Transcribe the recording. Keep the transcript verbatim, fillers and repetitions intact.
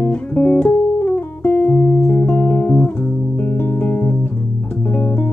(no speech)